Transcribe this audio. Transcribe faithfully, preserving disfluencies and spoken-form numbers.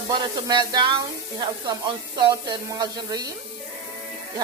Butter to melt down. You have some unsalted margarine. You